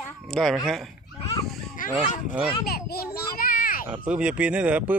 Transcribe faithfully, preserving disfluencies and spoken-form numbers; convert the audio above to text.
ได้ไหมฮะ เออเออ แบบนี้ไม่ได้ อ่ะปื้มอย่าปีนนี่เหรอปื้ม.